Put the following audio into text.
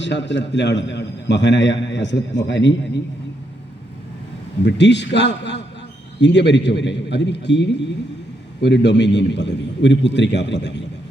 പശ്ചാത്തലത്തിലാണ് മഹാനായ ഹസ്രത് മൊഹാനി ബ്രിട്ടീഷുകാർ ഇന്ത്യ ഭരിച്ചോട്ടെ, അതിന് കീഴിൽ ഒരു ഡൊമിനിയൻ പദവി, ഒരു പുത്രികാ പദവി.